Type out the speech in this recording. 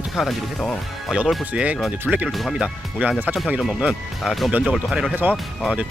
특화 단지로 해서 8코스의 그런 이제 둘레길을 조성합니다. 무려 한 4,000평이 좀 넘는 그런 면적을 또 할애를 해서 이제